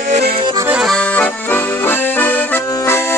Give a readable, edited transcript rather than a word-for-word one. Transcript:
(no speech)